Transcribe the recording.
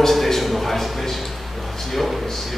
Hesitation, no hesitation, no HCO, CO.